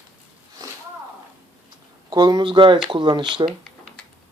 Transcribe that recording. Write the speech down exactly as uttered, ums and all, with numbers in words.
Kolumuz gayet kullanışlı.